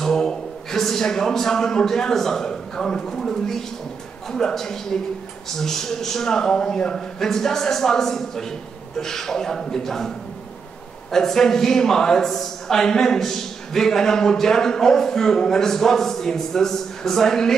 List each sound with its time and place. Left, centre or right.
0.0 s a man's voice: centre